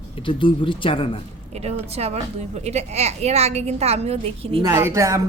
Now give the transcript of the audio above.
এটা 2 ভরি 4 আনা। এটা হচ্ছে আবার 2 ভরি। এটা এর আগে কিন্তু আমিও দেখিনি। না, এটা আমরা।